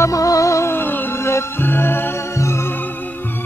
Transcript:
Mon refrain.